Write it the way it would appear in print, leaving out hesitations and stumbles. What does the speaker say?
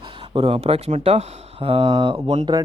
ஒரு அப்ராக்சிமேட்டாக 1.5.